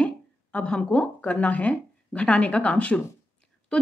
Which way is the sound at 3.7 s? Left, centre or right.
Centre.